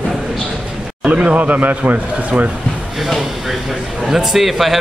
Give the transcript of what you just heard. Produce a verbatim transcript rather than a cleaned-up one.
Let me know how that match went. Just went. Let's see if I had.